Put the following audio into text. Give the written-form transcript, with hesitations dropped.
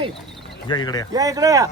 या इकडे या. या इकडे या.